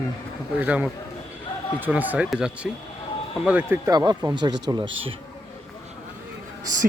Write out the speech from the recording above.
এটা আমার পিছনের সাইড যাচ্ছি আমরা, দেখতে দেখতে আবার ফ্রন্ট সাইডে চলে আসছি।